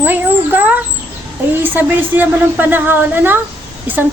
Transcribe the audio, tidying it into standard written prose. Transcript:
Ngayon ga? Ay, sabay siya man ng panahon, ano? Isang